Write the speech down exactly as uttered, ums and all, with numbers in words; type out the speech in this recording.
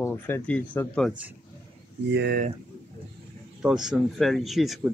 O fetiță toți. E, toți sunt fericiți cu.